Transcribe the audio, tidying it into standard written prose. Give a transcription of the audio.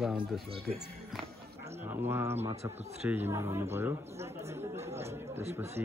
उहाँ माछापुच्छ्रे हिमाल हुनुभयो। त्यसपछि।